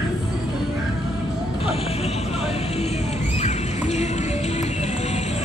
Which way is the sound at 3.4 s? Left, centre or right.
Left.